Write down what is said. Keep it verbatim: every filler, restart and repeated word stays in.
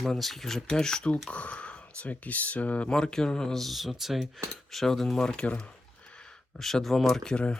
У мене скільки вже, п'ять штук. Це якийсь е, маркер з цей, ще один маркер, ще два маркери.